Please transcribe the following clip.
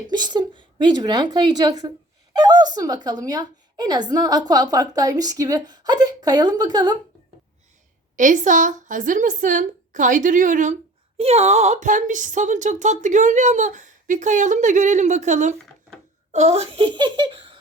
Etmiştim. Mecburen kayacaksın. E olsun bakalım ya. En azından aqua parktaymış gibi. Hadi kayalım bakalım. Elsa, hazır mısın? Kaydırıyorum. Ya pembiş sabun çok tatlı görünüyor ama bir kayalım da görelim bakalım. Ay.